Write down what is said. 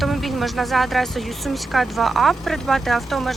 Автомобіль можна за адресою Сумська 2А. Придбати авто можна.